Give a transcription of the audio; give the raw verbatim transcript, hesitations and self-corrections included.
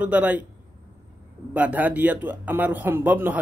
দ্বাৰাই বাধা দিয়াটো আমাৰ সম্ভৱ নহয়।